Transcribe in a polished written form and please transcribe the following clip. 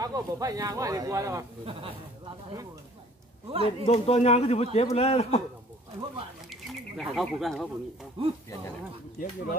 ก็บ่ไฟยางว่าดีกว่าแล้ว โดนตัวยางก็สิบ่เจ็บแล้ว ไปหาเขาผูก ไปหาเขาผูกนี่ เจ็บอยู่ด